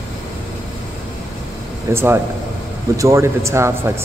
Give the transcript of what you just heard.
It's like majority of the times, like.